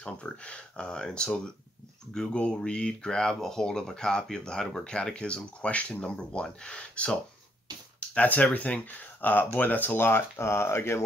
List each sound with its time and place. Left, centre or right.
0.0 s speech: left
2.3 s speech: left
8.2 s speech: left
10.3 s speech: left